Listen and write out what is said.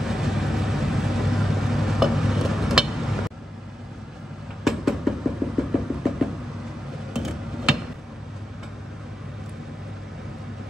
(no speech)